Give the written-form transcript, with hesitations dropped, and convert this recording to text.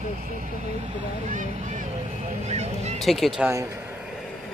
Take your time.